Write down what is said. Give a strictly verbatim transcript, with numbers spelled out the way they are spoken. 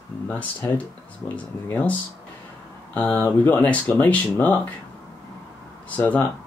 masthead as well as anything else. Uh, we've got an exclamation mark, so that